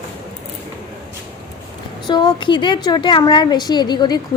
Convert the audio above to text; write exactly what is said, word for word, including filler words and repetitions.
So খিদের চোটে আমরা আর বেশি এদিক ওদিক।